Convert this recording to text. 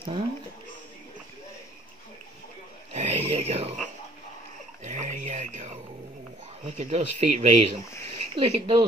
Huh? There you go. There you go. Look at those feet raising. Look at those.